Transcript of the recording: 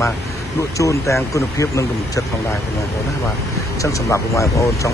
បាទលក់ជូនទាំងគុណភាពនិងទំនុកចិត្តផងដែរបងប្អូនណាបាទអញ្ចឹងសម្រាប់បងប្អូនចង់។